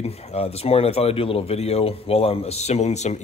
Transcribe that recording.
This morning I thought I'd do a little video while I'm assembling some